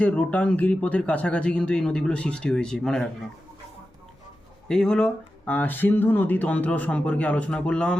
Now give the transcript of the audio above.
রোটাং গিরিপথের কাছাকাছি কিন্তু এই নদীগুলো সৃষ্টি হয়েছে, মনে রাখবে। এই হলো সিন্ধু নদী তন্ত্র সম্পর্কে আলোচনা করলাম।